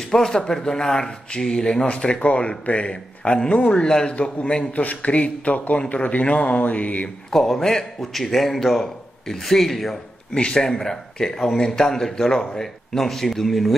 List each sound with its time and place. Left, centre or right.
0.0 s speech: centre
4.1 s speech: left
7.2 s a man's voice: centre
10.3 s a man's voice: left; by 13.7 s centre